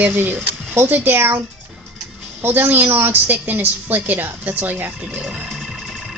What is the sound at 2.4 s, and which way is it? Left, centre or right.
A woman's voice, right.